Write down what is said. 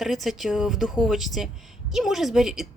30 в духовочці. І може.